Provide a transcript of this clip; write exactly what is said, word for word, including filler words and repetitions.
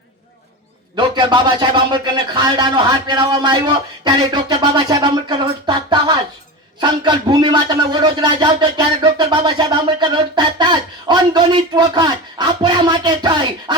Doctor Baba Saheb આંબેડકરને ખારડાનો હાર પહેરાવવામાં આવ્યો ત્યારે ડોક્ટર બાબા સાહેબ આંબેડકર રડતા હતા જ. સંકલ્પ ભૂમિમાં તમે વડોદરા જાઓ તો ત્યારે ડોક્ટર બાબા સાહેબ આંબેડકર રડતા હતા જ. અનગણિત વખત આપણા માટે થઈ.